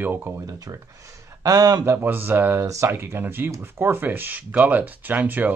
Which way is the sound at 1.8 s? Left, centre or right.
Right.